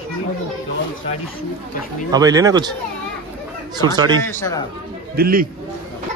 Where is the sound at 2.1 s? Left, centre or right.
Centre.